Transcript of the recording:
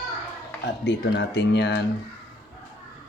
At dito natin yan.